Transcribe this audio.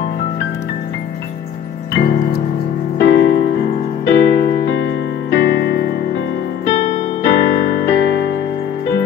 (no speech)